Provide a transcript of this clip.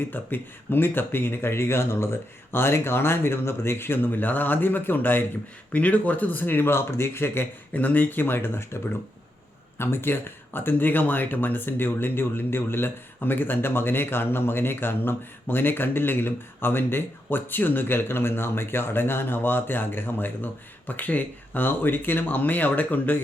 തപ്പി മുങ്ങിത്തപ്പി ഇങ്ങനെ കഴിയുക എന്നുള്ളത്. ആരും കാണാൻ വരുമെന്ന പ്രതീക്ഷയൊന്നുമില്ല. അത് ആദ്യമൊക്കെ ഉണ്ടായിരിക്കും. പിന്നീട് കുറച്ച് ദിവസം കഴിയുമ്പോൾ ആ പ്രതീക്ഷയൊക്കെ എന്നേക്കുമായിട്ട് നഷ്ടപ്പെടും. അമ്മയ്ക്ക് ആത്യന്തികമായിട്ട് മനസ്സിന്റെ ഉള്ളിന്റെ ഉള്ളിന്റെ ഉള്ളിൽ അമ്മയ്ക്ക് തന്റെ മകനെ കാണണം, മകനെ കാണണം, മകനെ കണ്ടില്ലെങ്കിലും അവന്റെ ഒച്ചയൊന്ന് കേൾക്കണമെന്ന് അമ്മയ്ക്ക് അടങ്ങാനാവാത്ത ആഗ്രഹമായിരുന്നു. പക്ഷേ ഒരിക്കലും അമ്മയെ അവിടെ കൊണ്ട്.